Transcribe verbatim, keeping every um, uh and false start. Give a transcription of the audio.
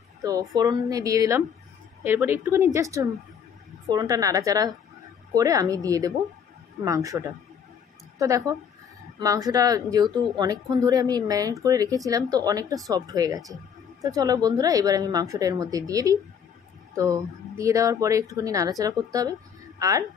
তো ফোড়নে দিয়ে দিলাম। এরপরে একটুখানি জাস্ট ফোড়নটা নাড়াচাড়া করে আমি দিয়ে দেবো মাংসটা। তো দেখো মাংসটা যেহেতু অনেকক্ষণ ধরে আমি ম্যারিনেট করে রেখেছিলাম, তো অনেকটা সফট হয়ে গেছে। তো চলো বন্ধুরা, এবার আমি মাংসটা এর মধ্যে দিয়ে দিই। তো দিয়ে দেওয়ার পরে একটুখানি নাড়াচাড়া করতে হবে। আর।